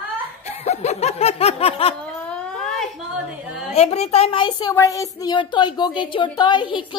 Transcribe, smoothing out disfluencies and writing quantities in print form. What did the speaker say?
Every time I say, "Where is your toy? Go get your toy," he